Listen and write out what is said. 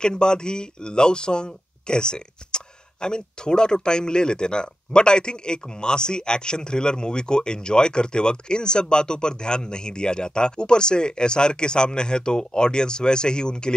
बाद ही love song कैसे? I mean, थोड़ा तो टाइम ले लेते ना। But I think एक मासी action thriller movie को एंजॉय करते वक्त इन सब बातों पर ध्यान नहीं दिया जाता। ऊपर से SR के सामने है तो ऑडियंस वैसे ही उनके लिए।